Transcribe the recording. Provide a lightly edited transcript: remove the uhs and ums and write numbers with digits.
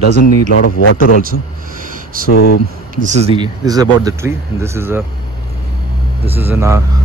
Doesn't need a lot of water also. So this is about the tree, and this is an